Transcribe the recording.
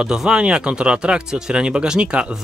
Ładowania, kontrola trakcji, otwieranie bagażnika.